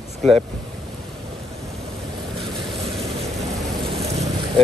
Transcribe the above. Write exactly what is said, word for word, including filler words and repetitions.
Sklep.